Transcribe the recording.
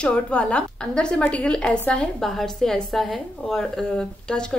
Shirt वाला। अंदर से मटेरियल ऐसा है, बाहर से ऐसा है और टच।